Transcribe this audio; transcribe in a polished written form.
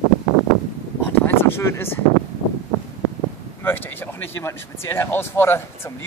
Und weil es so schön ist, möchte ich auch nicht jemanden speziell herausfordern zum